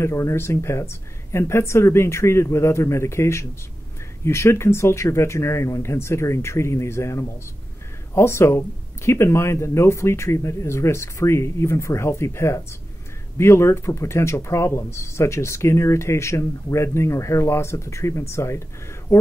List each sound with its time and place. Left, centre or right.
0.0 s speech: left